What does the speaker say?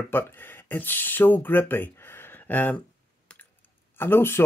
But it's so grippy. I know